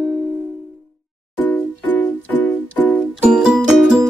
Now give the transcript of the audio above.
(no speech)